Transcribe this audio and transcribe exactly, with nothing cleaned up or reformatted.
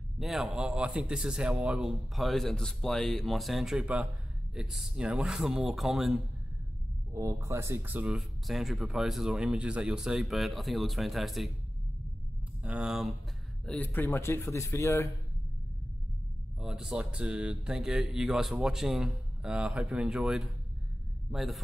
Now, I, I think this is how I will pose and display my Sandtrooper. It's, you know, one of the more common or classic sort of Sandtrooper poses or images that you'll see, but I think it looks fantastic. Um, that is pretty much it for this video. I'd just like to thank you guys for watching. I uh, hope you enjoyed. May the